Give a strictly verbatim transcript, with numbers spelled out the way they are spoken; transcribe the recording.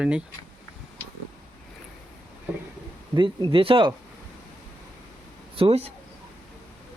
নেই। দিয়েছ সুইচ?